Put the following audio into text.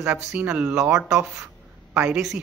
I've seen a lot of piracy.